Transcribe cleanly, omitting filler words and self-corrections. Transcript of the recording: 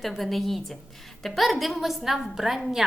В Енеїді. Тепер дивимось на вбрання.